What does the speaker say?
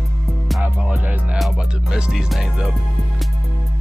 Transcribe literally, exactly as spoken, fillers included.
I apologize now, I'm about to mess these names up.